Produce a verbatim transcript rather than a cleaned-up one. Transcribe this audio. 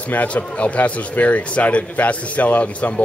Matchup, El Paso's very excited, fastest sellout in Sun Bowl.